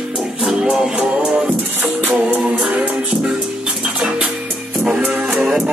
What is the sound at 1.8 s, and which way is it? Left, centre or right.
Music, right.